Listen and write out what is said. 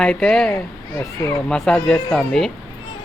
అయితే మసాజ్ చేస్తుంది.